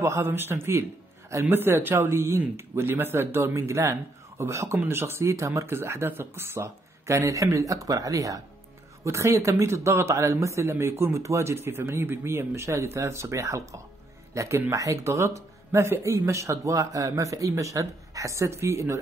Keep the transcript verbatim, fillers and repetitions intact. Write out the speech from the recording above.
هذا مش تمثيل. الممثلة تشاو لي يينغ واللي مثلت دور مينغ لأن، وبحكم أن شخصيتها مركز أحداث القصة، كان الحمل الأكبر عليها. وتخيل كمية الضغط على الممثل لما يكون متواجد في ثمانين بالمية من مشاهد ثلاثة وسبعين حلقة، لكن مع هيك ضغط ما في أي مشهد وا... ما في أي مشهد حسيت فيه إنه.